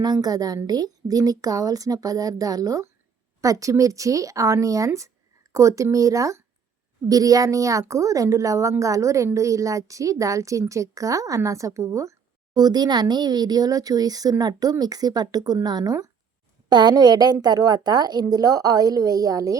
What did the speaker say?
ఉన్నాం కదండి. దీనికి కావాల్సిన పదార్థాలు పచ్చిమిర్చి, ఆనియన్స్, కొత్తిమీర, బిర్యానీ ఆకు, 2 లవంగాలు, 2 ఇలాచి, దాల్చిన చెక్క, అనాస పువ్వు. పుదీనాని వీడియోలో చూపిస్తున్నట్టు మిక్సీ పట్టుకున్నాను. ప్యాన్ వేడైన తర్వాత ఇందులో ఆయిల్ వేయాలి.